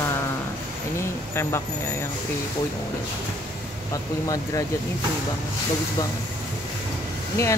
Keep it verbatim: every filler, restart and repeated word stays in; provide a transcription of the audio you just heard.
Nah, ini tembaknya yang tiga titik nol ini. empat puluh lima derajat ini free banget, bagus banget. Ini.